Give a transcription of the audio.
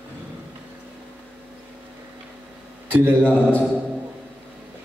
Tyle lat.